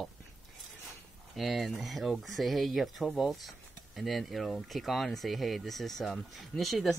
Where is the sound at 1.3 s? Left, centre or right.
Centre.